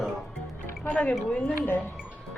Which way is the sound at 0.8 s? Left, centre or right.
Left.